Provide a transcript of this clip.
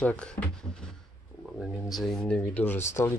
Mamy między innymi duży stolik.